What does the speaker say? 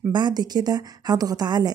بعد كده هضغط على.